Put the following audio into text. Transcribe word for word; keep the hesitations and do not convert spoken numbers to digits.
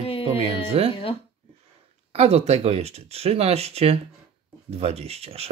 Pomiędzy. A do tego jeszcze trzynaście, dwadzieścia sześć.